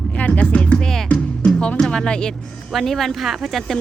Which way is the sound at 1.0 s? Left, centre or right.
Left.